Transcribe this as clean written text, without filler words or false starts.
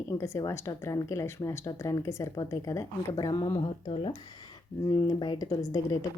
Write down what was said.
ఇంకా శివాష్టోత్తరానికి, లక్ష్మీ అష్టోత్తరానికి సరిపోతాయి కదా. ఇంకా బ్రహ్మ ముహూర్తంలో బయట తులసి దగ్గర అయితే.